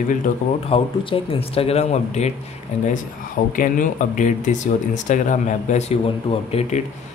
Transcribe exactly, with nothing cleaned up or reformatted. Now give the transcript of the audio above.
We will talk about how to check Instagram update, and guys, how can you update this your Instagram app. Guys, you want to update it.